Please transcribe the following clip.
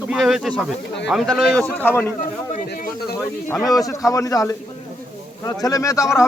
বিয়ে হয়েছে সবে, আমি তাহলে ওই ওষুধ খাবো নি, আমি ওই ওষুধ খাবো নি তাহলে, কারণ ছেলে মেয়ে তো আমার হবে।